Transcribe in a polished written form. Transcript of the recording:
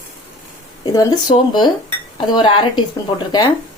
இது வந்து சோம்பு, அது ஒரு அரை டீஸ்பூன் போட்டிருக்கேன்.